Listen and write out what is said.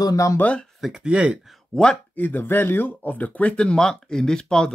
Number 68. What is the value of the question mark in this puzzle?